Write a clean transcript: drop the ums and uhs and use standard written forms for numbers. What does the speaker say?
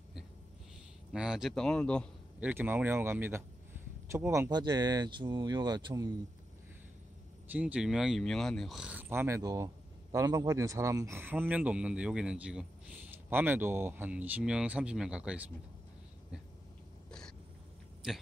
예. 어쨌든 오늘도 이렇게 마무리하고 갑니다. 촉포 방파제 주요가 좀 진짜 유명하네요. 밤에도 다른 방파제는 사람 한 명도 없는데 여기는 지금 밤에도 한 20명, 30명 가까이 있습니다. 예.